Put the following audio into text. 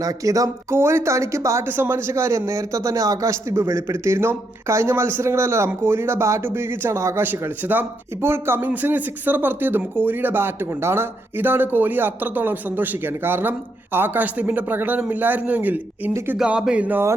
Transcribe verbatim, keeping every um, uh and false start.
ആക്കിയത്. കോഹ്ലി തനിക്ക് ബാറ്റ് സമ്മാനിച്ച കാര്യം നേരത്തെ തന്നെ ആകാശ് ദീപ് വെളിപ്പെടുത്തിയിരുന്നു. കഴിഞ്ഞ മത്സരങ്ങളെല്ലാം കോഹ്ലിയുടെ ബാറ്റ് ഉപയോഗിച്ചാണ് ആകാശ് കളിച്ചത്. ഇപ്പോൾ കമിൻസിന് സിക്സർ പറത്തിയതും കോഹ്ലിയുടെ ബാറ്റ് കൊണ്ടാണ്. ഇതാണ് കോഹ്ലി അത്രത്തോളം സന്തോഷിക്കാൻ കാരണം. ആകാശ് ദീപിന്റെ പ്രകടനമില്ലായിരുന്നുവെങ്കിൽ ഇന്ത്യക്ക് ഗാബയിൽ.